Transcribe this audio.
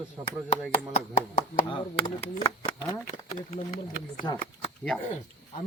छपराच्या जागी मला घर बांधा. हा? एक नंबर बोलले. चला, या.